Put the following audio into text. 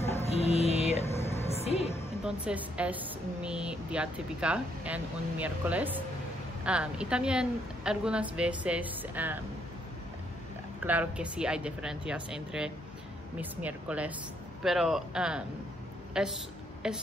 Y sí, entonces es mi día típica en un miércoles. Y también algunas veces, claro que sí hay diferencias entre mis miércoles, pero es